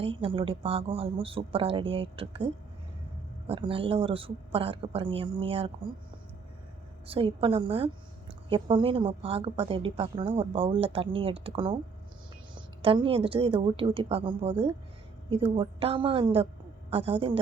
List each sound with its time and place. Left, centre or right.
0.0 s a woman's voice: centre
7.1 s a woman's voice: centre